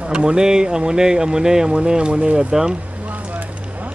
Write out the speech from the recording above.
המוני, המוני, המוני, המוני, המוני אדם.